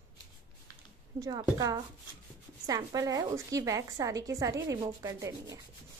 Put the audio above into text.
जो आपका सैंपल है उसकी वैक्स सारी की सारी रिमूव कर देनी है।